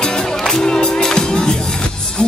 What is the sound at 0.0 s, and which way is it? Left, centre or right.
Music, centre.